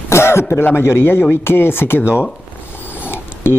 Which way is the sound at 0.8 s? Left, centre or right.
Left.